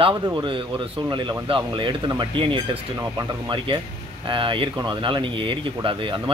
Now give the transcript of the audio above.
ஏதாவது ஒரு சூழ்நிலையில் வந்து அவங்கள எடுத்து நம்ம டிஎன்ஏ டெஸ்ட் நம்ம பண்ணுறது மாதிரிக்கே இருக்கணும். அதனால நீங்கள் எரிக்கக்கூடாது. அந்த மாதிரி.